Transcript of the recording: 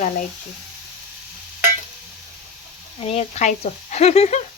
घालायची आणि एक खायचो.